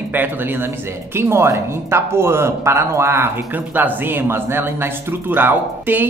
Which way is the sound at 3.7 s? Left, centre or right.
Right.